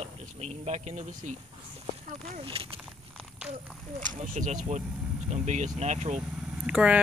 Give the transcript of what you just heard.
Just lean back into the seat. How come? Because that's what it's going to be. Its natural grab.